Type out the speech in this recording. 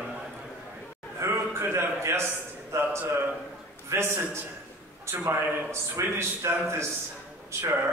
Who could have guessed that a visit to my Swedish dentist chair